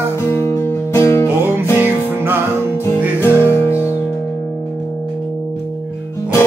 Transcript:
Om hier vanaand te wees.